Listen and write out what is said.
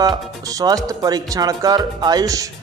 स्वास्थ्य परीक्षण कर आयुष।